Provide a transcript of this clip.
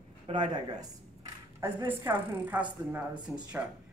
But I digress. As Miss Calhoun passed the Madison's chart,